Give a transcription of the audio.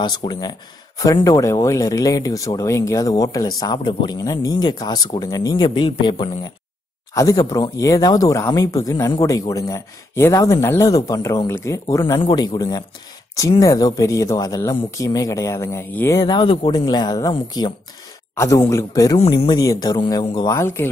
காசு கொடுங்க. ஃப்ரெண்டோடவோ இல்லை ரிலேட்டிவ்ஸோடவோ எங்கேயாவது ஹோட்டலில் சாப்பிட போறீங்கன்னா நீங்கள் காசு கொடுங்க, நீங்கள் பில் பே பண்ணுங்க. அதுக்கப்புறம் ஏதாவது ஒரு அமைப்புக்கு நன்கொடை கொடுங்க. ஏதாவது நல்லது பண்ணுறவங்களுக்கு ஒரு நன்கொடை கொடுங்க. சின்னதோ பெரியதோ அதெல்லாம் முக்கியமே கிடையாதுங்க. ஏதாவது கொடுங்களேன், அதுதான் முக்கியம். அது உங்களுக்கு பெரும் நிம்மதியை தருங்க. உங்கள் வாழ்க்கையில்.